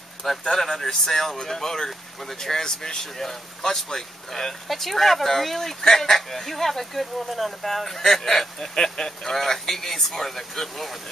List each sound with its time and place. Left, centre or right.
0.4 s speech: centre
2.6 s speech: left
3.2 s speech: centre
4.6 s speech: centre
7.9 s speech: centre